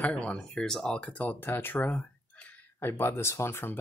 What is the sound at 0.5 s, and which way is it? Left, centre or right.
Speech, centre.